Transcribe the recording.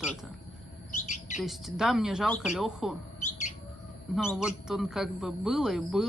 Что-то. То есть, да, мне жалко Леху, но вот он как бы был и был.